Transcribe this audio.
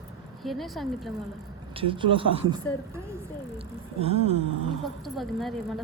हे नाही सांगितलं मला. ते तुला सांग. सरप्राईज आहे. हां. मी फक्त बघणार आहे मला.